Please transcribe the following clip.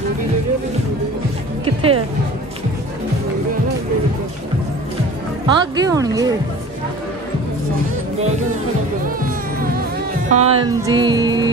कितने है? हाँ अगे होणगे। हाँ जी।